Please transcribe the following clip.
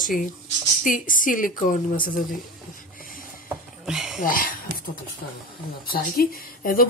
Τη σιλικόνη μας αυτό. Αυτό τέλος πάντων, ένα ψάκι. Εδώ.